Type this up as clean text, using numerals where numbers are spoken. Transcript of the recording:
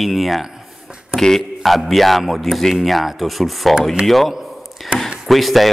Linea che abbiamo disegnato sul foglio. Questa è